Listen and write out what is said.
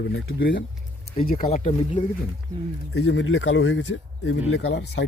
একটু দূরে যান। এই যে কালারটা মিডলে দেখেছেন, এই যে মিডলে কালো হয়ে গেছে, এই মিডলে কালার সাইড।